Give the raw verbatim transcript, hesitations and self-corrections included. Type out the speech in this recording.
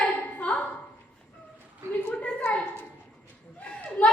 हा? मी कुठे जाईल?